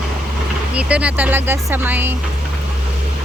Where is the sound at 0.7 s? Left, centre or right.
Centre.